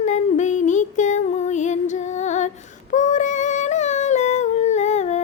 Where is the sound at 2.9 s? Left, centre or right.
Left.